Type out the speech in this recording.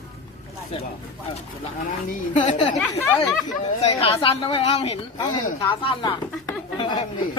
เสร็จ นั่งนี่ เฮ้ยใส่ขาสั้นนะเว้ยห้ามเห็นขาสั้นน่ะ นั่งนี่